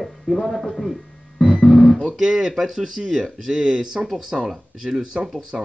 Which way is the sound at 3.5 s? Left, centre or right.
Centre.